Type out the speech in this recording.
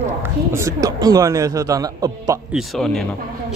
我是公关列车长的212年了。